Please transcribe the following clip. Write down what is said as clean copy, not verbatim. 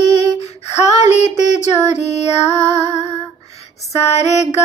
खाली तिजोरिया सारे।